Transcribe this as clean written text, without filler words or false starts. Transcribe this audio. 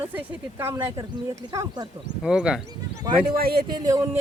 शेतीत काम नाही करत, मी एकली काम करतो. हो का? पांडवा येते लिहून.